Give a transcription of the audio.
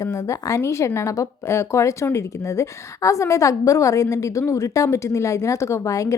അനീഷ് ഏട്ടനാണ് അപ്പോൾ കുഴച്ചുകൊണ്ടിരിക്കുന്നത്. ആ സമയത്ത് അക്ബർ പറയുന്നുണ്ട്, ഇതൊന്നും ഉരുട്ടാൻ പറ്റുന്നില്ല, ഇതിനകത്തൊക്കെ ഭയങ്കര.